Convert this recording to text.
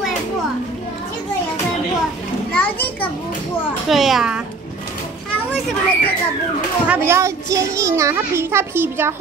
会破，这个也会破，然后这个不破。对呀。它为什么这个不破？它比较坚硬啊，它皮比较厚。